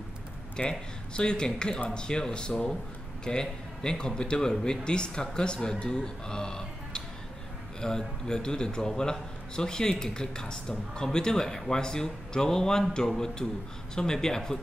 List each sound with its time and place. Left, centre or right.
0.6 s a man's voice: centre